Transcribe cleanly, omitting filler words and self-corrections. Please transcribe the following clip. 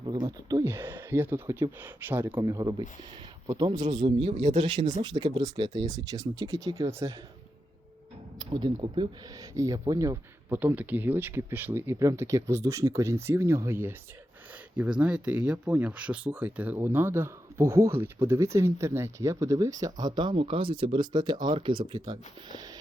Проблема тут туї, я тут хотів шариком його робити. Потім зрозумів, я навіть ще не знав, що таке бересклета, якщо чесно. Тільки-тільки оце один купив, і я поняв, потім такі гілочки пішли, і прям такі як воздушні корінці в нього є. І ви знаєте, і я поняв, що, слухайте, треба погуглить, подивитися в інтернеті. Я подивився, а там, оказується, бересклети арки заплітають.